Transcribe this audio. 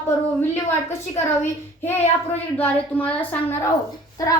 व विल्हेवाट कशी करावी हे या प्रोजेक्टद्वारे तुम्हाला सांगणार आहोत. तर.